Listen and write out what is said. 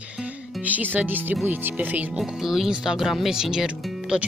Și să distribuiți pe Facebook, Instagram, Messenger, tot ce.